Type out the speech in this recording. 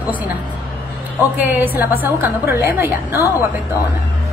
Cocinaste. O que se la pasa buscando problemas y ya, no, guapetona.